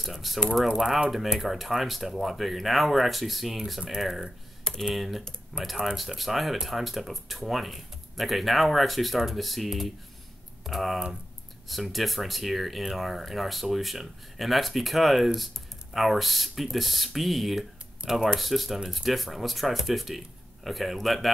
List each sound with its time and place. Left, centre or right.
0.0 s speech: centre
0.7 s speech: centre
1.5 s speech: centre